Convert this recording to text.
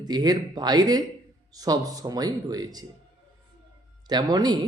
দেহের বাইরে সব সময় রয়েছে। তেমনই।